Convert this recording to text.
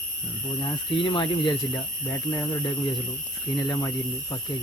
അപ്പോൾ ഞാൻ സ്ക്രീന് മാറ്റി വിചാരിച്ചില്ല, ബാറ്ററി റെഡിയാക്കും വിചാരിച്ചുള്ളൂ. സ്ക്രീനെല്ലാം മാറ്റിയിട്ടുണ്ട്, പക്കയാക്കി.